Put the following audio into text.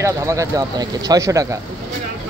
ধামাকা দিলাম আপনাকে 600 টাকা।